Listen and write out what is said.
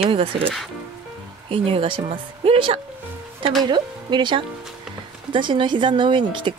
匂いがする。いい匂いがします。ミルシャ食べる？ミルシャ、私の膝の上に来て。